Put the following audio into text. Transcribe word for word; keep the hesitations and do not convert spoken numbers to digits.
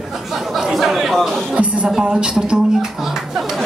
Ty jsi zapálil čtvrtou nitku.